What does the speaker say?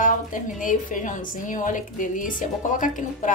Terminei o feijãozinho, olha que delícia. Vou colocar aqui no prato.